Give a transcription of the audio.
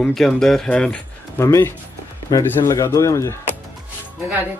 Room के अंदर। And mummy medicine लगा दोगे मुझे? लगा दे।